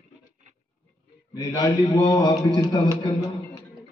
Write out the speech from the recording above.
मेरी लाडली बुआओं, आप भी चिंता मत करना।